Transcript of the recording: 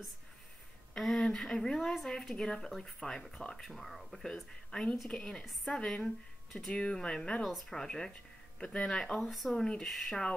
And I realized I have to get up at like 5 o'clock tomorrow because I need to get in at 7 to do my metals project, but then I also need to shower.